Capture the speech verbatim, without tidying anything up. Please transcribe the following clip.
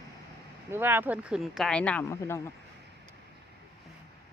หรือว่าเพิ่นขึ้นกายน้ำมาพี่น้องเนาะ